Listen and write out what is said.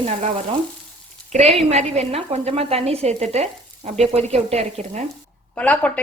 நல்லா வரும். கிரேவி மாதிரி வேணுன்னா கொஞ்சமாக தண்ணி சேர்த்துட்டு அப்படியே கொதிக்க விட்டு இறக்கிடுங்க. பலாக்கொட்டை.